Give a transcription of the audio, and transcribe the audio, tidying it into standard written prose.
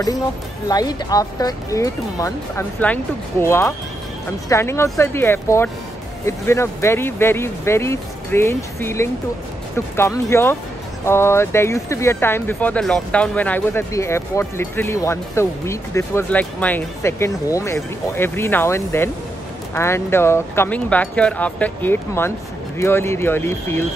Boarding a flight after 8 months. I'm flying to Goa. I'm standing outside the airport. It's been a very, very, very strange feeling to come here. There used to be a time before the lockdown when I was at the airport literally once a week. This was like my second home every now and then. And coming back here after 8 months really, really feels